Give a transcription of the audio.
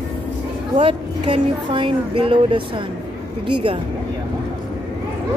What can you find below the sun? Pigiga.